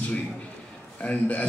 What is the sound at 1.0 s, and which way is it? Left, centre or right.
Speech, left.